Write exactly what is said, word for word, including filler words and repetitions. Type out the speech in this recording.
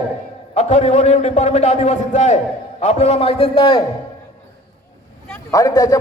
अख्खं revenue department आदिवासींचं आहे, आपल्याला माहितीच नाही. आणि त्याच्या.